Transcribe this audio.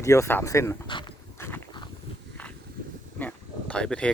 เดียวสามเส้น เนี่ย ถอยไปเท